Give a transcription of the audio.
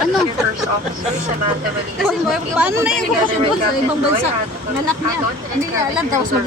Ano? Your first officer, Samantha Marie. Kasi Paano na yung Together with Sa ibang bansa. Anak niya. Hindi niya alam. Tapos.